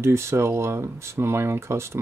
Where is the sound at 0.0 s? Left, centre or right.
Right.